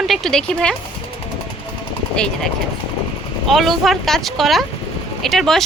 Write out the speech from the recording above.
একটু দেখি ভাইয়া। এই যে দেখেন, অল ওভার কাজ করা। এটার বয়স।